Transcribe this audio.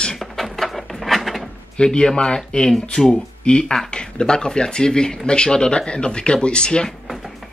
HDMI in to eARC. The back of your TV, make sure the other end of the cable is here.